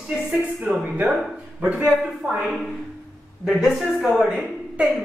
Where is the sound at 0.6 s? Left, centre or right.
Right.